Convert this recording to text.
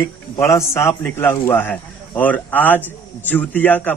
एक बड़ा सांप निकला हुआ है और आज जिउतिया का।